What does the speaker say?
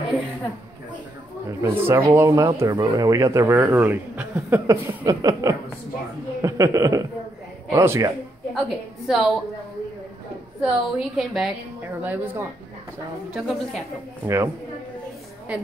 There's been several of them out there, but we got there very early. What else you got? Okay, so he came back. Everybody was gone. So he took over the Capitol. Yeah. And